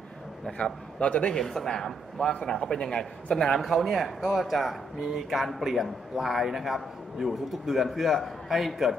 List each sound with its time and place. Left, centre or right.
0.5 s a man's voice: left
1.3 s a man's voice: centre